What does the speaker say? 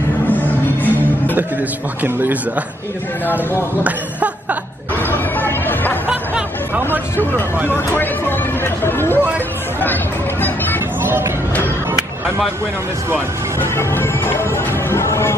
Look at this fucking loser. He doesn't even know how to walk. Look at him. How much taller am I? You're quite a tall individual. What? I might win on this one.